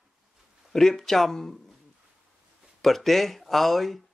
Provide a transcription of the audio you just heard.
រៀបចំប្រទេសឲ្យ។